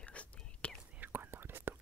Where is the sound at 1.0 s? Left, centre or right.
Right.